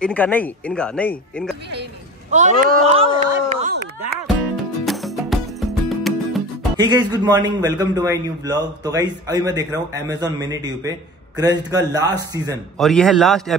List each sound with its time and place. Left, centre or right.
0.0 s speech: centre
2.3 s speech: right
4.8 s music: centre
6.8 s a man's voice: centre
12.7 s speech: centre